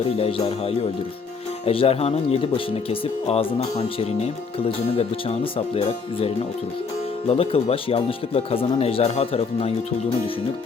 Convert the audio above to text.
Ejderhayı öldürür. Ejderhanın yedi başını kesip ağzına hançerini, kılıcını ve bıçağını saplayarak üzerine oturur. Lala Kılbaş yanlışlıkla kazanan ejderha tarafından yutulduğunu düşünür.